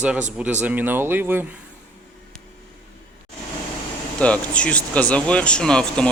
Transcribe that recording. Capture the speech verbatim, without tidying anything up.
Зараз буде заміна оливи. Так, чистка завершена. Автомобіль.